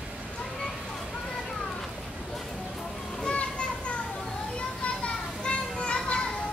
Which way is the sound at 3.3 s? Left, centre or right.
Left.